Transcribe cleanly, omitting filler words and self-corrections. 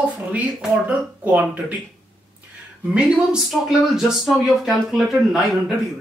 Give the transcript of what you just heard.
Of reorder quantity. Minimum stock level just now you have calculated 900 units.